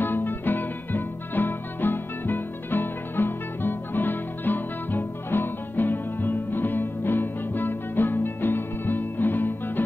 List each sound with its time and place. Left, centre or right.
0.0 s music: left